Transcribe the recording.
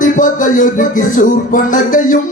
പകയൊരുക്കി ശൂർപ്പണഖയും.